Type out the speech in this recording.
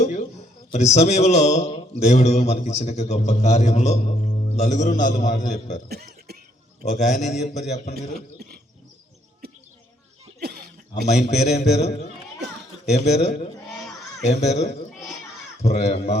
మరి సమయంలో దేవుడు మనకిచ్చిన గొప్ప కార్యంలో నలుగురు నాలుగు మాటలు చెప్పారు. ఒక ఆయన ఏం చెప్పారు చెప్పండి మీరు? అమ్మాయిని పేరు ఏం పేరు? ఏం పేరు? ఏం పేరు? ప్రేమ.